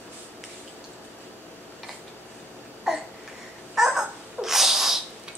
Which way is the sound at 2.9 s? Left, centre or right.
Centre.